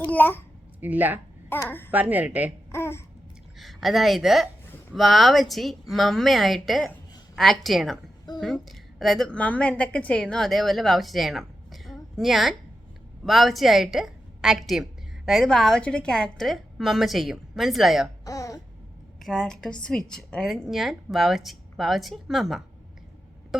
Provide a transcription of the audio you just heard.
ഇല്ല. ഇല്ല. പറഞ്ഞു തരട്ടെ. അതായത് വാവച്ചി മമ്മയായിട്ട് ആക്ട് ചെയ്യണം. അതായത് മമ്മ എന്തൊക്കെ ചെയ്യുന്നോ അതേപോലെ വാവച്ചി ചെയ്യണം. ഞാൻ വാവച്ചിയായിട്ട് ആക്ട് ചെയ്യും. അതായത് വാവച്ചിയുടെ ക്യാരക്ടർ മമ്മ ചെയ്യും. മനസ്സിലായോ? Character switch. അതായത് ഞാൻ വാവച്ചി, വാവച്ചി മമ്മ. ഇപ്പം.